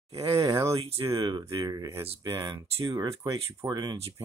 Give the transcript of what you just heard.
Okay, hello YouTube. There has been two earthquakes reported in Japan.